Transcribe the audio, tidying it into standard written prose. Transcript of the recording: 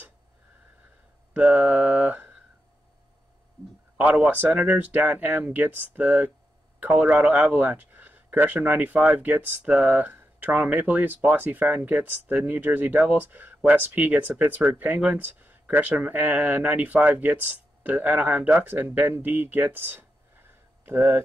the Ottawa Senators. Dan M gets the Colorado Avalanche. Gresham 95 gets the Toronto Maple Leafs. Bossy Fan gets the New Jersey Devils. Wes P gets the Pittsburgh Penguins. Gresham 95 gets the Anaheim Ducks. And Ben D gets the